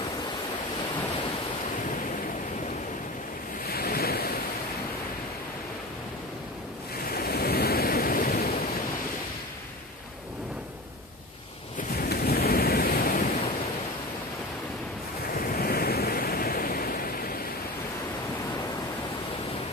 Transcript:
(no speech)